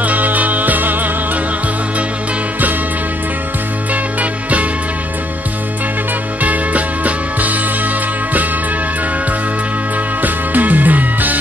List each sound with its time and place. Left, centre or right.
0.0 s music: right
3.9 s music: right
6.4 s music: right
10.2 s music: right